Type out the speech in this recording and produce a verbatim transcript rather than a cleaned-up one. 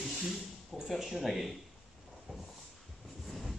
Ici pour faire Shihonage.